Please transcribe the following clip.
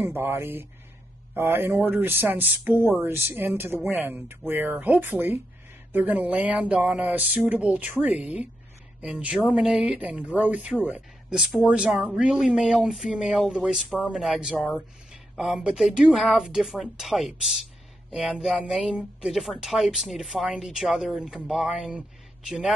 Body in order to send spores into the wind, where hopefully they're going to land on a suitable tree and germinate and grow through it. The spores aren't really male and female the way sperm and eggs are, but they do have different types. And then the different types need to find each other and combine genetically.